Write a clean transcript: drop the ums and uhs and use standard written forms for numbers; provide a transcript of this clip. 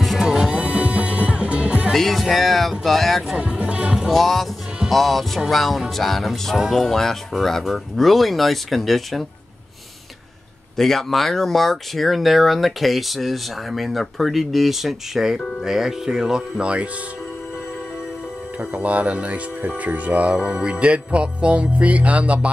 To them. These have the actual cloth surrounds on them, so they'll last forever. Really nice condition. They got minor marks here and there on the cases. I mean, they're pretty decent shape. They actually look nice. I took a lot of nice pictures of them. We did put foam feet on the